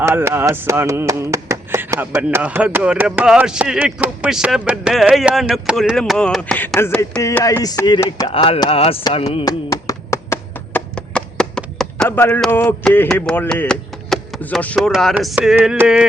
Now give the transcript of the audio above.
কালাসান। নগরবাসী খুব শব্দয়ান ফুলম যাইতে আইসি রে কালাসান। আবার লোকে বলে যশোরার ছেলে।